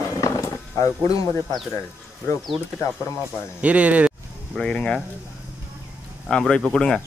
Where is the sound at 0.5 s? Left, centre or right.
Left.